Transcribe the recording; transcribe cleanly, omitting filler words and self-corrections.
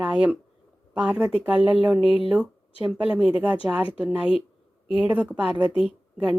ప్రాయం. పార్వతి కళ్ళల్లో నీళ్లు చెంపల మీదుగా జారుతున్నాయి. ఏడవకు పార్వతి.